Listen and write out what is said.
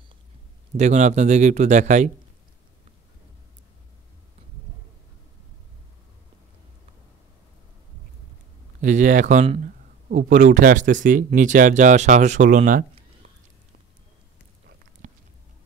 দেখুন, আপনাদেরকে একটু দেখাই। এই যে এখন উপরে উঠে আসতেছি, নিচে আর যাওয়ার সাহস হলো না।